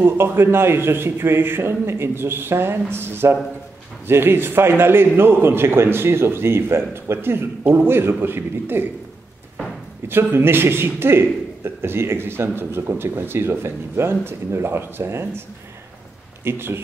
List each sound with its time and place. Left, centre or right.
0.0 s a man's voice: right
10.0 s a man's voice: right
16.4 s speech: right